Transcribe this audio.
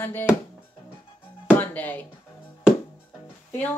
Sunday, fun day. Feeling.